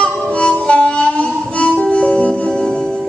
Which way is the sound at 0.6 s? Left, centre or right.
Centre.